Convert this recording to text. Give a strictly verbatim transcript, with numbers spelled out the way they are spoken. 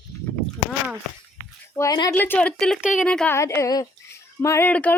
ആ, വയനാട്ടിലെ ചുരത്തിലൊക്കെ ഇങ്ങനെ കാ മഴ എടുക്കാൻ.